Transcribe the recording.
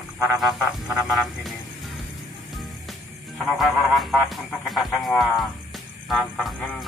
Kepada Bapak pada malam ini. Semoga bermanfaat untuk kita semua dan terhindar.